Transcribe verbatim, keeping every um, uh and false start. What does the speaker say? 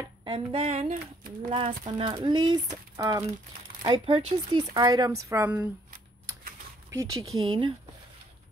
And then last but not least, um, I purchased these items from Peachy Keen.